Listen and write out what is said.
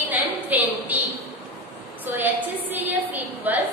And 20. So HCF equals